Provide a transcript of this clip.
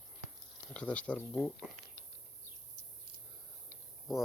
Arkadaşlar bu.